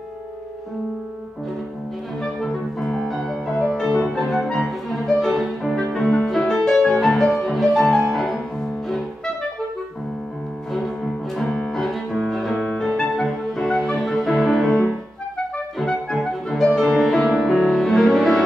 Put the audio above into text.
(no speech)